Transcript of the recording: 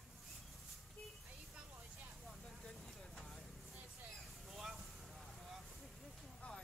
阿姨帮我一下。认真鸡腿排。谢谢。无啊，无啊。